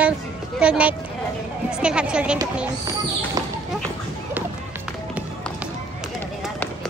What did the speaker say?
12 night. Still have children to claim.